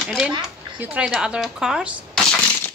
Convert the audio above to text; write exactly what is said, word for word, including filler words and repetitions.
And then you try the other cars.